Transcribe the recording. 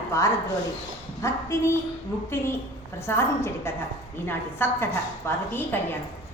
పారద్రోలి భక్తిని ముక్తిని ప్రసాదించటి కథ ఈనాటి సత్కథ పార్వతీ కళ్యాణం.